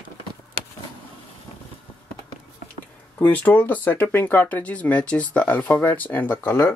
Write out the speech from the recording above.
To install the setup ink cartridges matches the alphabets and the color.